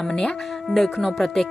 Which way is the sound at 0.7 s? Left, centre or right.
Centre.